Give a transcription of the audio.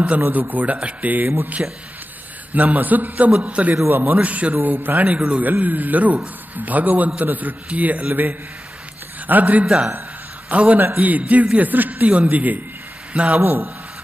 ಅನ್ನೋದು ಕೂಡ ಅಷ್ಟೇ ಮುಖ್ಯ. ನಮ್ಮ ಸುತ್ತಮುತ್ತಲಿರುವ ಮನುಷ್ಯರು, ಪ್ರಾಣಿಗಳು ಎಲ್ಲರೂ ಭಗವಂತನ ಸೃಷ್ಟಿಯೇ ಅಲ್ವೇ? ಆದ್ರಿಂದ ಅವನ ಈ ದಿವ್ಯ ಸೃಷ್ಟಿಯೊಂದಿಗೆ ನಾವು